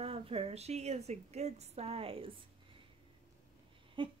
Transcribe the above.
Love her. She is a good size.